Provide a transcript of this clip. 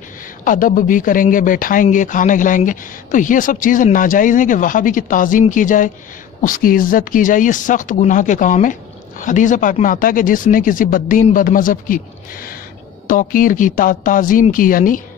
अदब भी करेंगे, बैठाएंगे, खाना खिलाएंगे। तो ये सब चीज़ें नाजायज़ हैं कि वहाबी की ताज़ीम की जाए, उसकी इज़्ज़त की जाए, ये सख्त गुनाह के काम है। हदीस पाक में आता है कि जिसने किसी बद्दीन बदमज़हब की तौकीर की, ताज़ीम की, यानी।